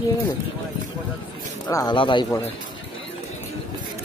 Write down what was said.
এখানে আলাদাই পড়ে।